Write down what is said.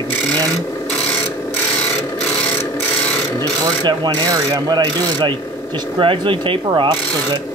I can come in and just work that one area. And what I do is I just gradually taper off so that